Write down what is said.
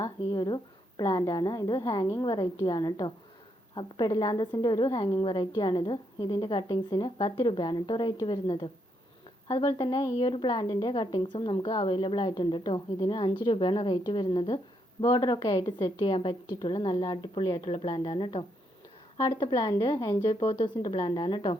ഈ ഒരു പ്ലാന്റാണ്. ഇത് ഹാങ്ങിങ് വെറൈറ്റിയാണ് കേട്ടോ. അപ്പോൾ പെഡിലാന്തസിന്റെ ഒരു ഹാങ്ങിങ് വെറൈറ്റിയാണിത്. ഇതിന്റെ കട്ടിങ്സിന് 10 രൂപയാണ് കേട്ടോ റേറ്റ് വരുന്നത്. അതുപോലെ തന്നെ ഈ ഒരു പ്ലാന്റിന്റെ കട്ടിങ്സും നമുക്ക് അവൈലബിൾ ആയിട്ടുണ്ട് കേട്ടോ. ഇതിന് 5 രൂപയാണ് റേറ്റ് വരുന്നത്. ബോർഡറൊക്കെ ആയിട്ട് സെറ്റ് ചെയ്യാൻ പറ്റിയിട്ടുള്ള നല്ല അടിപൊളിയായിട്ടുള്ള പ്ലാന്റാണ് കേട്ടോ. അടുത്ത പ്ലാന്റ് എൻജോയ് പോത്തോസിന്റെ പ്ലാന്റാണ് കേട്ടോ.